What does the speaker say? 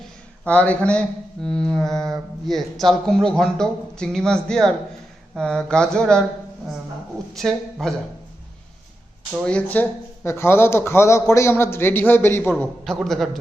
আর এখানে চাল কুমড়ো ঘন্ট, চিংড়ি মাছ দিয়ে, আর গাজর আর উচ্ছে ভাজা। তো এই হচ্ছে খাওয়া দাওয়া। তো খাওয়া দাওয়া করেই আমরা রেডি হয়ে বেরিয়ে পড়বো ঠাকুর দেখার জন্য।